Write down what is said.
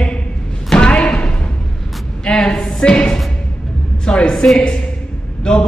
5 and 6, sorry, 6, double.